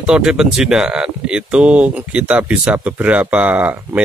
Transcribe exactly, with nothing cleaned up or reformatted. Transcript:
Metode penjinaan itu kita bisa beberapa.